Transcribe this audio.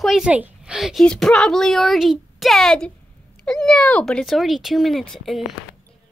Crazy. He's probably already dead. No, but it's already 2 minutes and.